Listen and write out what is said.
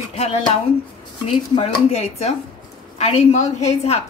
पिठाला लावून नीट मळून घ्यायचं आणि मग हे झाकून.